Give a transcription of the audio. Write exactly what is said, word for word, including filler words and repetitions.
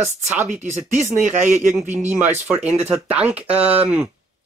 Dass Zavvi diese Disney-Reihe irgendwie niemals vollendet hat, dank ähm,